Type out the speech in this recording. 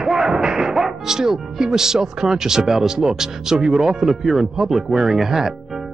Still, he was self-conscious about his looks, so he would often appear in public wearing a hat.